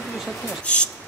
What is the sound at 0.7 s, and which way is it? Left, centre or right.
Speech, centre.